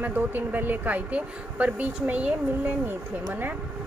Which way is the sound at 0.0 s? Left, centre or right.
Right.